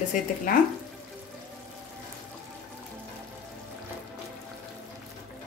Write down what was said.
சேர்த்துக்கலாம்.